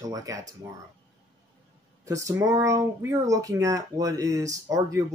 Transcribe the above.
To look at tomorrow. Because tomorrow we are looking at what is arguably